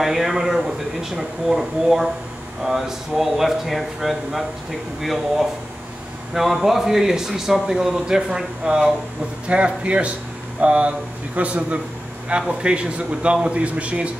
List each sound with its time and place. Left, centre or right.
0.0 s speech: centre
6.3 s a man's voice: centre; by 14.1 s right